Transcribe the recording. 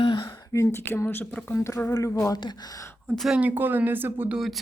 Він тільки може проконтролювати. Оце ніколи не забуду.